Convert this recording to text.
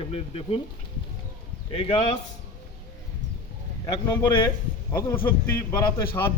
আপনি দেখুন, এই গাছ এক নম্বরে হজম শক্তি বাড়াতে সাহায্য।